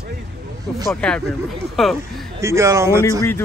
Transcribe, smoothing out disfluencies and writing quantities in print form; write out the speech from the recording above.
What the fuck happened, bro? He got on the Only we do.